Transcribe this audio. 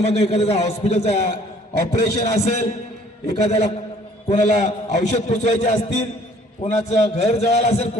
एखाद्याचा हॉस्पिटलचा ऑपरेशन असेल, एखाद्याला कोणाला औषध पोचवायचे असतील, कोणाचं घर जळालं असेल.